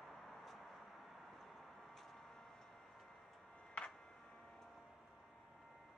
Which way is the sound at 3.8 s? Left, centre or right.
Centre.